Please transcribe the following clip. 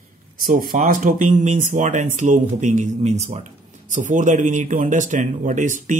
So fast hopping means what and slow hopping means what. So for that we need to understand what is T.